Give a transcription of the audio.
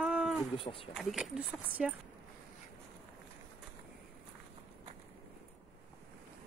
Griffes de sorcière. Ah, les griffes de sorcière.